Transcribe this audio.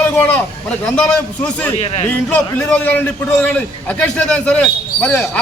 కూడా మన గ్రంథాలయం చూసి మీ ఇంట్లో పెళ్లి రోజు కానివ్వండి, పుట్టినరోజు కానివ్వండి, అకేషన్ ఏదైనా సరే మరి.